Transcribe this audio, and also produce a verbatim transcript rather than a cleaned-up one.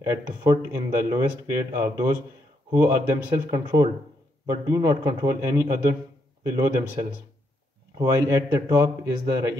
At the foot in the lowest grade are those who are themselves controlled, but do not control any other below themselves, while at the top is the.